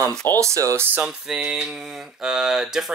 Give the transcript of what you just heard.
Also, something different.